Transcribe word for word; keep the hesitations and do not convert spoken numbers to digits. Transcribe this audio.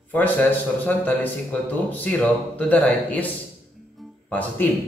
Forces horizontal is equal to zero, to the right is positive.